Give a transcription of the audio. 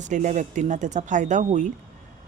असलेल्या व्यक्तींना त्याचा फायदा होईल.